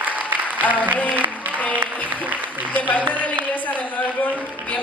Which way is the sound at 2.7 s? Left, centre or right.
Left.